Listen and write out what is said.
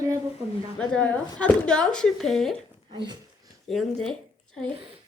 해볼 겁니다. 맞아요. 하두경 실패. 아니. 예영재 차례.